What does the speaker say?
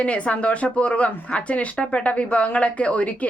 സന്തോഷപൂർവ്വം അച്ഛൻ ഇഷ്ടപ്പെട്ട വിഭവങ്ങളൊക്കെ ഒരുക്കി.